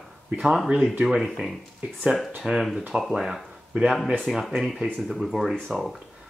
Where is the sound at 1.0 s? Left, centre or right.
Centre.